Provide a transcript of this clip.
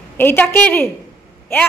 এইটা কে রে?